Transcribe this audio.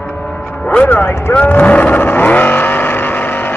Where did I go?